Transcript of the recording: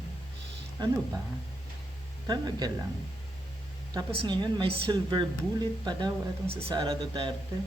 Ano ba? Talaga lang. Tapos ngayon may silver bullet pa daw itong si Sara Duterte.